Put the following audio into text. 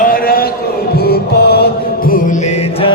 তারা কভু পথ ভুলে।